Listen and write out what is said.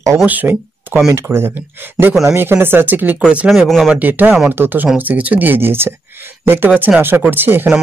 অবশ্যই কমেন্ট করে যাবেন। দেখুন, আমি এখানে সার্চে ক্লিক করেছিলাম এবং আমার ডেটা, আমার তথ্য সমস্ত কিছু দিয়ে দিয়েছে, দেখতে পাচ্ছেন। আশা করছি এখানে।